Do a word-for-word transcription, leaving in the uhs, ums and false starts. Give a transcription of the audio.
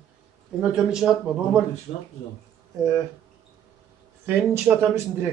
Emülatörün içine atma. Normal İçine atmayacağım. e, F'nin içine atabilirsin direkt.